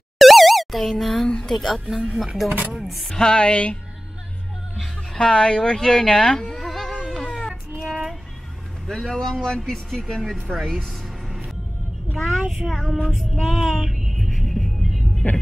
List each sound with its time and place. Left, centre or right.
0.2 s plop: centre
1.5 s music: centre
1.9 s speech: centre
2.7 s music: centre
3.2 s speech: centre
5.1 s speech: centre
7.1 s a sound: centre
8.8 s speech: centre
12.2 s child singing: centre
12.6 s music: centre